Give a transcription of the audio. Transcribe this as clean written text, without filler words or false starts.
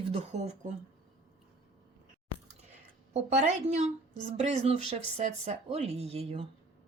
В духовку. Попередньо збризнувши все це олією.